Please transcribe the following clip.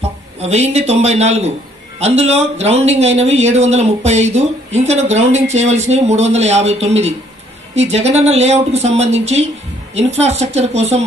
1094, అందులో గ్రౌండింగ్ అయినవి 735, ఇంకను గ్రౌండింగ్ చేయవలసినవి 359. ఈ జగనన్న లేఅవుట్కు సంబంధించి ఇన్ఫ్రాస్ట్రక్చర్ కోసం.